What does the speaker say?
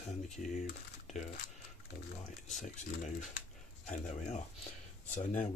Turn the cube, do a right sexy move, and there we are. So now.